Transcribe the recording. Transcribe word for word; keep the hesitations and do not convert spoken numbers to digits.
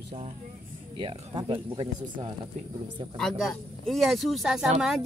Susah. Ya, tapi bukan, bukannya susah, tapi belum siap. Agak iya susah sama aja.